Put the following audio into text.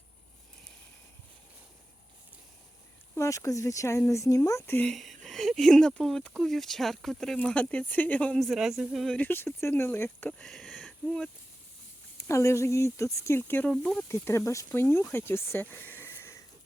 Важко, звичайно, знімати і на поводку вівчарку тримати. Це я вам зразу говорю, що це нелегко. От. Але ж їй тут скільки роботи, треба ж понюхати усе.